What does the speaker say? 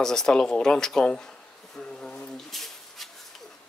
Ze stalową rączką.